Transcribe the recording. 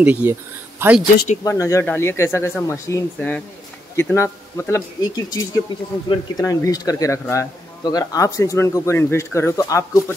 देखिए भाई, जस्ट एक बार नज़र डालिए कैसा कैसा मशीन्स हैं, कितना मतलब एक एक चीज़ के पीछे सेंचुरियन कितना इन्वेस्ट करके रख रहा है। तो अगर आप सेंचुरियन के ऊपर इन्वेस्ट कर रहे हो तो आपके ऊपर।